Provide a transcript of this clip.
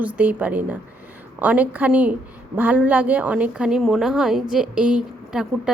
বুঝতেই পারি না। অনেকখানি ভালো লাগে, অনেকখানি মনে হয় যে এই ঠাকুরটা।